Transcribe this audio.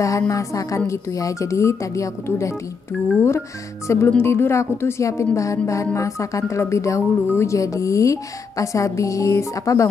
Bahan masakan gitu ya. Jadi tadi aku tuh udah tidur. Sebelum tidur aku tuh siapin bahan-bahan masakan terlebih dahulu. Jadi pas habis